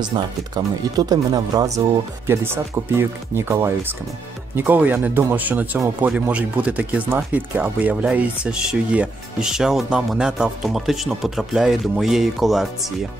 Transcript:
Знахідками. І тут мене вразило 50 копійок ніколаївськими. Ніколи я не думав, що на цьому полі можуть бути такі знахідки, а виявляється, що є. І ще одна монета автоматично потрапляє до моєї колекції.